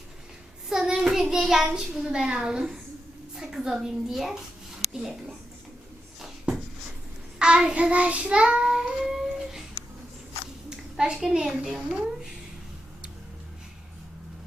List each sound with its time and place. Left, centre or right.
0.7 s a child's voice: centre
7.3 s child singing: centre
10.7 s a sound: centre
11.3 s a woman's voice: centre
11.7 s a woman's voice: centre